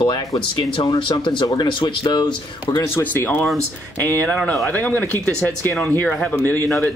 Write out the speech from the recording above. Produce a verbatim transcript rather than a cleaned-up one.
black with skin tone or something, so we're going to switch those. We're going to switch the arms, and I don't know. I think I'm going to keep this head scan on here. I have a million of it.